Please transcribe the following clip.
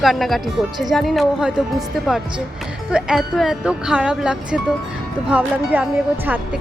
কান্নাকাটি করছে, জানি না ও হয়তো বুঝতে পারছে। তো এত এত খারাপ লাগছে, তো ভাবলাম যে আমি একবার ছাদ থেকে।